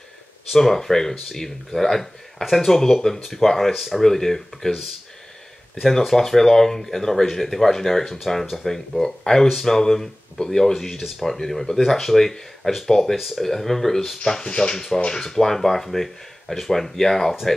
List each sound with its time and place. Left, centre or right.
0.5 s speech: centre
4.0 s speech: centre
5.9 s speech: centre
10.8 s speech: centre